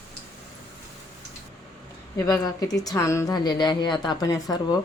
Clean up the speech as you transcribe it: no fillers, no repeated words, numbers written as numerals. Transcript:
हे बघा किती छान झालेले आहे. आता आपण या सर्व.